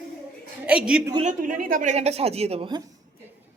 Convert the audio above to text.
এই গিফটগুলো তুলে নিই, তারপর এখানটা সাজিয়ে দেবো। হ্যাঁ।